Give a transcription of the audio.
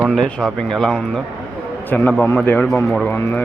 చూడండి షాపింగ్ ఎలా ఉందో. చిన్న బొమ్మ, దేవుడి బొమ్మ ఒకటి ఉంది.